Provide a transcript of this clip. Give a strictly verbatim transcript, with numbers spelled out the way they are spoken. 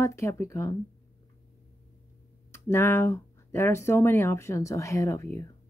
Capricorn, now there are so many options ahead of you.